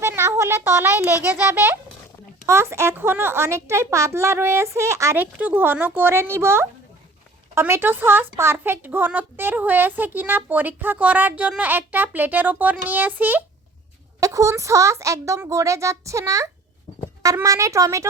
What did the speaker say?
না হলে তলায় লেগে যাবে। সস এখনও অনেকটাই পাতলা রয়েছে, আরেকটু ঘন করে নিব। Tomato sauce perfect ঘনত্বের হয়েছে কিনা পরীক্ষা করার জন্য একটা প্লেটের ওপর নিয়েছি। দেখুন, সস একদম গড়ে যাচ্ছে না, তার মানে টমেটো।